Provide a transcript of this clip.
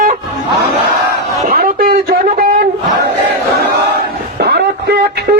ভারতের জনগণ ভারতকে একটি।